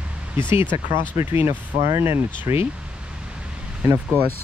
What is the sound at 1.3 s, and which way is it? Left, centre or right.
Speech, right.